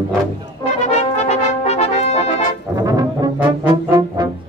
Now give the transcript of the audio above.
(no speech)